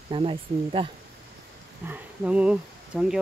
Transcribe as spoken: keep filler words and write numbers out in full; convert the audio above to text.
남아 있습니다. 아, 너무 정겨.